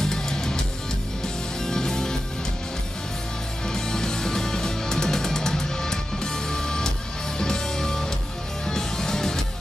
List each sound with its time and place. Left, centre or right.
0.0 s music: centre
1.6 s music: centre
3.6 s music: centre